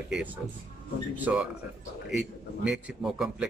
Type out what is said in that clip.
Cases. So it makes it more complex.